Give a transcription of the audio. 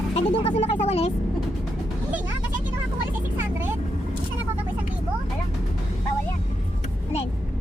Ay, doon ka sumakay sa walis? Hindi nga, kasi ang kinuha ko walis ay 600. Isa na ko 1,000. Ala, bawal yan. Alin?